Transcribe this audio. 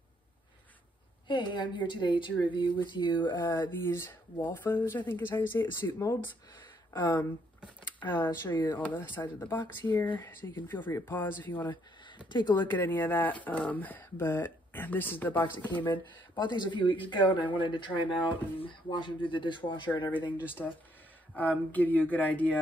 Hey, I'm here today to review with you these Walfos, I think is how you say it, soup molds. I'll show you all the sides of the box here, so you can feel free to pause if you want to take a look at any of that. But this is the box it came in. Bought these a few weeks ago and I wanted to try them out and wash them through the dishwasher and everything just to give you a good idea.